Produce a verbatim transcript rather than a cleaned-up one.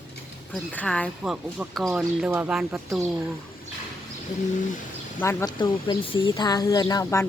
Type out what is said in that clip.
เพิ่นขายพวกอุปกรณ์หรือว่าบานประตู เป็นบานประตูเป็นสีทาเฮือนเนาะบาน